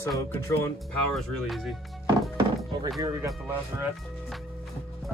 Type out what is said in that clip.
So controlling power is really easy. Over here we got the lazarette.